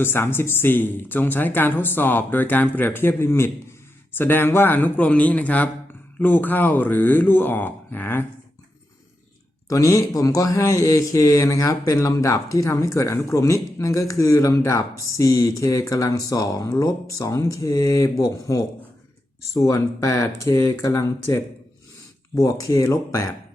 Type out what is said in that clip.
34 จงใช้การทดสอบโดยการเปรียบเทียบลิมิต แสดงว่าอนุกรมนี้นะครับ ลู่เข้าหรือลู่ออกนะ ตัวนี้ผมก็ให้ ak นะครับเป็นลำดับที่ทำให้เกิดอนุกรมนี้ นั่นก็คือลำดับ 4k กำลัง2ลบ 2k บวก 6 ส่วน 8k กำลัง7บวก k ลบ 8